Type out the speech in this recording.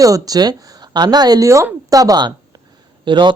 হচ্ছে আনা এলিয়ম তাবান, এর।